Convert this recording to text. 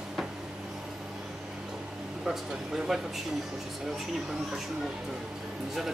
Ну, как сказать, воевать вообще не хочется. Я вообще не пойму, почему вот нельзя.